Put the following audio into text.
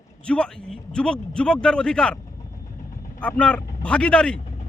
যুবকদের অধিকার, আপনার ভাগিদারি।